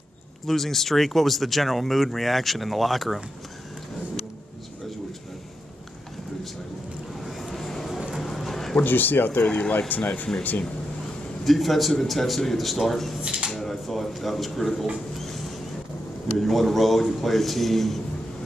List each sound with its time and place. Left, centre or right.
0.5 s speech: centre
7.2 s vehicle: centre
8.1 s clip-clop: centre
8.7 s speech: left
9.5 s speech: left
11.4 s speech: centre
13.2 s speech: right
13.5 s speech: centre
16.3 s speech: centre